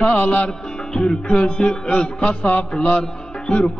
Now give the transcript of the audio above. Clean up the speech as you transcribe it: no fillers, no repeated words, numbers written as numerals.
Türk özü öz kasaplar, Türk.